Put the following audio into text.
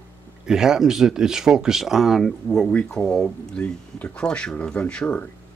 It happens that it's focused on what we call the crusher, the Venturi.